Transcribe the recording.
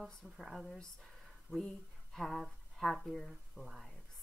And for others, we have happier lives.